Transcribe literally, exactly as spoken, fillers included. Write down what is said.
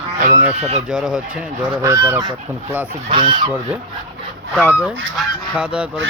এবং একসাথে জড়ো হচ্ছে। জড়ো হয়ে তারা তখন ক্লাসিক ড্যান্স করবে, তারপরে খাওয়া দাওয়া করবে।